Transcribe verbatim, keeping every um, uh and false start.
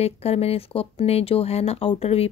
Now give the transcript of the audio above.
लेकर मैंने इसको अपने जो है ना आउटर we.